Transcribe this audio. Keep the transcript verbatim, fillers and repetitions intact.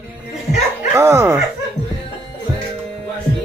Uh.